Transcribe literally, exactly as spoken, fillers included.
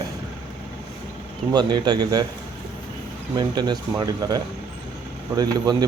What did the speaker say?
ತುಂಬ ನೀಟಾಗಿದೆ, ಮೇಂಟೆನೆನ್ಸ್ ಮಾಡಿದ್ದಾರೆ. ನೋಡಿ, ಇಲ್ಲಿ ಬಂದು.